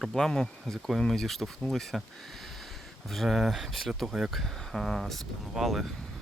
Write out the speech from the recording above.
Проблему, з якою ми зіштовхнулися вже після того, як спланували.